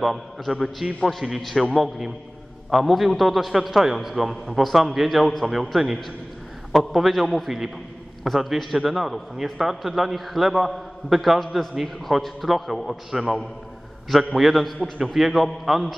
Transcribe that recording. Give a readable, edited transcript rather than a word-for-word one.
Żeby ci posilić się mogli. A mówił to doświadczając go, bo sam wiedział, co miał czynić. Odpowiedział mu Filip: za 200 denarów nie starczy dla nich chleba, by każdy z nich choć trochę otrzymał. Rzekł mu jeden z uczniów jego,